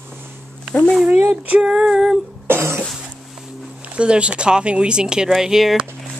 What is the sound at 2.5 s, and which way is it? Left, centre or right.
Cough, right.